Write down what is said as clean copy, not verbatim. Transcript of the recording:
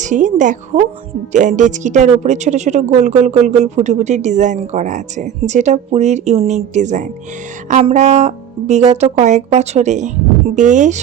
দেখো ডেচকিটার উপরে ছোট ছোট গোল গোল গোল গোল ফুটি ফুটি ডিজাইন করা আছে, যেটা পুরীর ইউনিক ডিজাইন। আমরা বিগত কয়েক বছরে বেশ